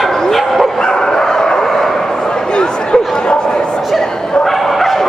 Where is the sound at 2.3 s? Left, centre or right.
Left.